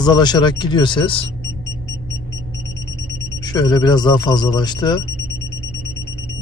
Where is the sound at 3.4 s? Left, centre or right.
Centre.